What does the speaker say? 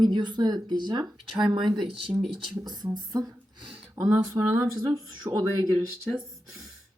Videosunu editleyeceğim. Bir çay may da içeyim, bir içim ısınsın. Ondan sonra ne yapacağız biliyor musun? Şu odaya girişeceğiz.